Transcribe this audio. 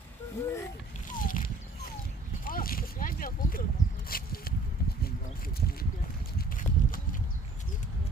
Oh, das bleibt ja Vogel.